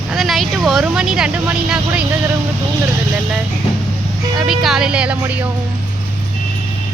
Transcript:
அது நைட்டு 1 மணி 2 மணினா கூட எங்கே இருக்கிறவங்க தூங்குறது இல்லைல்ல. அப்படி காலையில் எழ முடியும்.